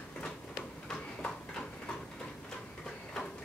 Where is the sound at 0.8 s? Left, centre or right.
Centre.